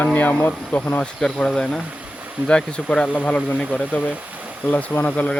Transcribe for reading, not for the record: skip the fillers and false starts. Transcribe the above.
নিয়ামত কখনো অস্বীকার করা যায় না। যা কিছু করে আল্লাহ ভালোর জন্যই করে। তবে আল্লাহ সুবহানাহু ওয়া তাআলার।